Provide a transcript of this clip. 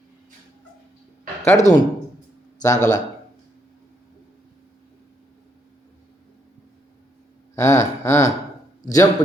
काढ धुवून चांगला. हां हां, जंप.